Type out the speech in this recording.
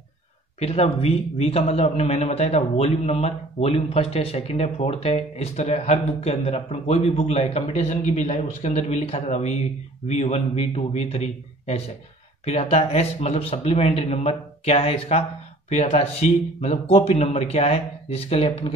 फिर आता we, we का मतलब अपने मैंने बताया था volume number, volume first है, सेकंड है, फोर्थ है, इस तरह हर बुक के अंदर अपन कोई भी बुक लाए, कंपटीशन की भी लाए, उसके अंदर भी लिखा था V, V1, V2, V3 ऐसे। फिर आता है एस मतलब सप्लीमेंट्री नंबर क्या है इसका। फिर आता है सी मतलब कॉपी नंबर क्या है, जिसके लिए अपन।